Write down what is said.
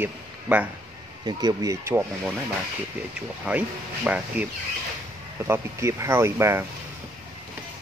បាទយើងគៀបវាជាប់បងប្អូនណាបាទគៀបវាជាប់ហើយបាទគៀបបន្ទាប់ពីគៀបហើយបាទ។